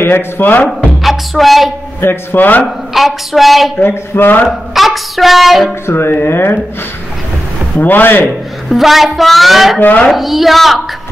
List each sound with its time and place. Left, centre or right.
0.0 s speech: left
1.0 s speech: centre
2.0 s speech: left
2.6 s speech: centre
3.8 s a man's voice: left
4.5 s a sound: centre
5.9 s a man's voice: left
7.8 s speech: left
8.6 s speech: centre
9.8 s speech: left
10.1 s speech: centre